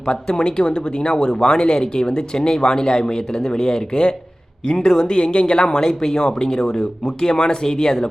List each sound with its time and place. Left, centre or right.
0.0 s speech: centre